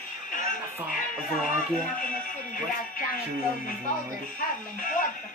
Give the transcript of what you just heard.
Vlog yet? In the city without giant Should we end the frozen vlog? boulders hurtling towards the